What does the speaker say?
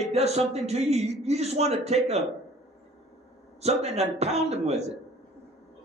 Does something to you, you just want to take something and pound them with it.